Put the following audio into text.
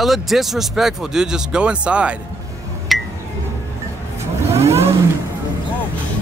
Hella disrespectful, dude. Just go inside.